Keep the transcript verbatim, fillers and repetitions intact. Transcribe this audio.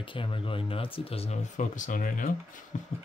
Camera going nuts, it doesn't know what to focus on right now.